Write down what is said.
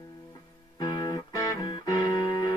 (no speech)